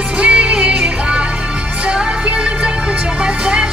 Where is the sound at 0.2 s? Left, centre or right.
Right.